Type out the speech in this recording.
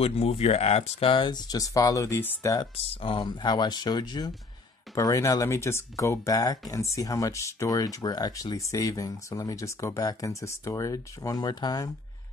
Would move your apps, guys. Just follow these steps, how I showed you. But right now, let me just go back and see how much storage we're actually saving. So let me just go back into storage one more time.